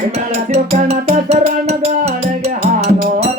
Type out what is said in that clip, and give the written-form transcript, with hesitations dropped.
ಮೆಳಸು ಕಣದ ಶರಣಗಳಿಗೆ ಹಾನೋರ.